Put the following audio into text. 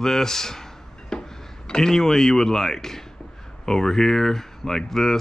This any way you would like. Over here, like this.